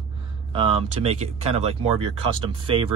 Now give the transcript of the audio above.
to make it kind of like more of your custom favorite.